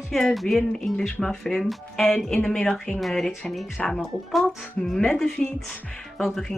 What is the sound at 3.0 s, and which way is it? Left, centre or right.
Speech, centre.